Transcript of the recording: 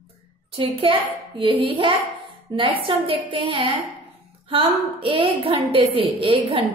ठीक है, यही है। नेक्स्ट हम देखते हैं, हम एक घंटे से, एक घंटे।